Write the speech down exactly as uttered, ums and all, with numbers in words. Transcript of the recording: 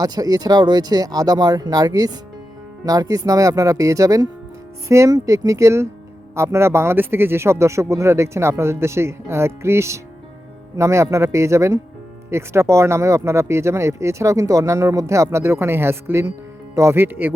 আচ্ছা, এছাড়াও রয়েছে আদামার নার্গিস, নার্গিস নামে আপনারা পেয়ে যাবেন। সেম টেকনিক্যাল আপনারা বাংলাদেশ থেকে যেসব দর্শক বন্ধুরা দেখছেন, আপনাদের দেশে ক্রিস নামে আপনারা পেয়ে যাবেন, এক্সট্রা পাওয়ার নামেও আপনারা পেয়ে যাবেন। এছাড়াও কিন্তু অন্যান্যর মধ্যে আপনাদের ওখানে হ্যাসক্লিন, টভিট এগুলো।